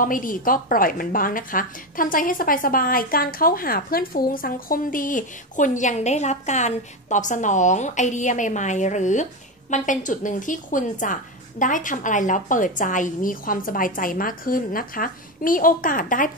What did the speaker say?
ไม่ดีก็ปล่อยมันบ้างนะคะทำใจให้สบายๆ การเข้าหาเพื่อนฝูงสังคมดี คุณยังได้รับการตอบสนองไอเดียใหม่ๆ หรือมันเป็นจุดหนึ่งที่คุณจะได้ทำอะไรแล้วเปิดใจมีความสบายใจมากขึ้นนะคะ มีโอกาสได้